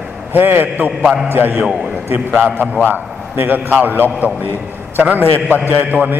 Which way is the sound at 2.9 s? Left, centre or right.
Right.